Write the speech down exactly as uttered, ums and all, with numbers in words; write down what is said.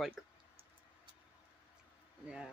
Like, Yeah.